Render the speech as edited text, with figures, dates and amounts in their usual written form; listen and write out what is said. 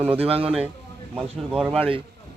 নদী ভাঙনে মানুষের ঘর বাড়ি।